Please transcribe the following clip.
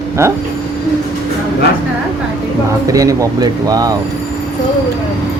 हा, भाकरी आणि पॉपलेट, वाव.